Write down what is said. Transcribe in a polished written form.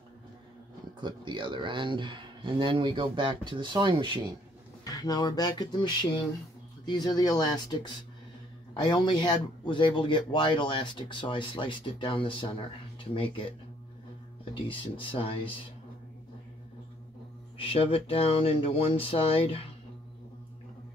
And clip the other end, and then we go back to the sewing machine. Now we're back at the machine. These are the elastics. I only was able to get wide elastic, so I sliced it down the center to make it a decent size. Shove it down into one side.